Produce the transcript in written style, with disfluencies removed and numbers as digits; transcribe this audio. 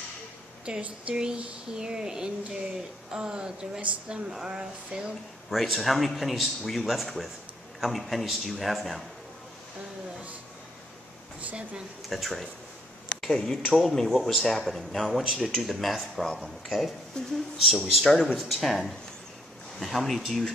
There's 3 here, and the rest of them are filled. Right, so how many pennies were you left with? How many pennies do you have now? 7. That's right. Okay, you told me what was happening. Now I want you to do the math problem, okay? Mm-hmm. So we started with 10. Now how many do you